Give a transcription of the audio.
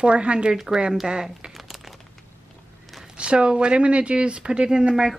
400-gram bag. So what I'm going to do is put it in the microwave.